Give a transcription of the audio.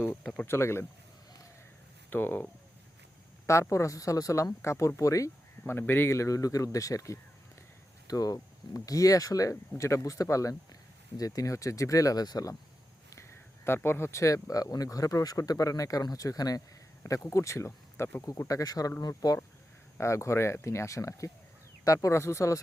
তারপর চলে গেলেন। তো তারপর রাসূল সাল্লাল্লাহু আলাইহি সাল্লাম কাপড় পরেই মানে বেরিয়ে গেলেন ওই লোকের উদ্দেশ্যে আর কি। তো গিয়ে আসলে যেটা বুঝতে পারলেন যে তিনি হচ্ছে জিবরাইল আলাইহিস সালাম। তারপর হচ্ছে উনি ঘরে প্রবেশ করতে পারেন নাই, কারণ হচ্ছে ওখানে একটা কুকুর ছিল। তারপর কুকুরটাকে সরানোর পর ঘরে তিনি আসেন আর কি। তারপর রাসূল সাল্লাল্লাহু